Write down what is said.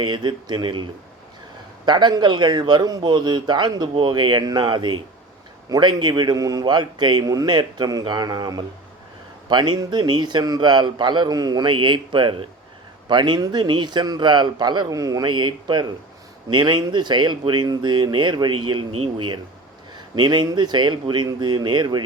எதிர்த்து நில்லு. தடங்கல்கள் வரும்போது தாழ்ந்து போக எண்ணாதே. முடங்கிவிடும் உன் வாழ்க்கை முன்னேற்றம் காணாமல். பணிந்து நீ சென்றால் பலரும் உனை ஏய்ப்பர். பணிந்து நீ சென்றால் பலரும் உனை ஏய்ப்பர். நினைந்து செயல்புரிந்து நேர்வழியில் நீ உயர். நினைந்து செயல்புரிந்து நேர்வழி.